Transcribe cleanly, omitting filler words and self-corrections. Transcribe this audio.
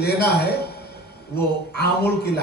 लेना है वो आमुल की।